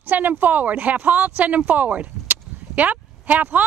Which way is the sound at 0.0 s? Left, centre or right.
Right.